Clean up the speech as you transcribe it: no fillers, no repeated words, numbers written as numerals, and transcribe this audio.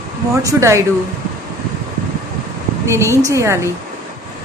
What should I do? నేనేం చేయాలి?